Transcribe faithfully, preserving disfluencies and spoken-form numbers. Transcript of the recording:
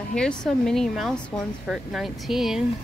Here's some Minnie Mouse ones for nineteen.